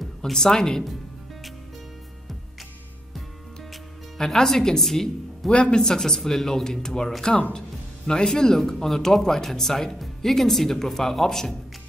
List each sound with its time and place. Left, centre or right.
0.2 s speech: centre
4.2 s speech: centre
5.5 s speech: left
5.8 s speech: centre